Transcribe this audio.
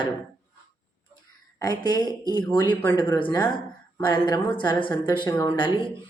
అయితే ఈ హోలీ పండుగ రోజున మనందరము చాలా సంతోషంగా ఉండాలి.